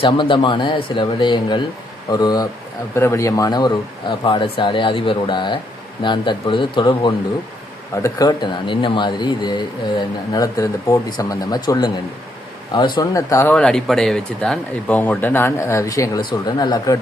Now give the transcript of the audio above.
சம்பந்தமான சில விடயங்கள் ஒரு பிரபலியமான ஒரு பாடசாலை அதிபரோட நான் தற்பொழுது தொடர்பு கொண்டு அவர்கிட்ட கேட்டேன். நான் என்ன மாதிரி இது நடத்துகிற இந்த போட்டி சம்பந்தமாக சொல்லுங்க. அவர் சொன்ன தகவல் அடிப்படையை வச்சு தான் இப்போ உங்கள்கிட்ட நான் விஷயங்களை சொல்கிறேன். நல்லா கேட்டு.